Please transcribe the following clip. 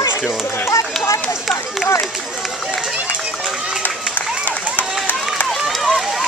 Doing here.